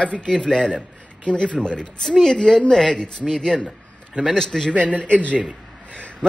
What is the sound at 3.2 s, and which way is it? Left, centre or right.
Speech, centre.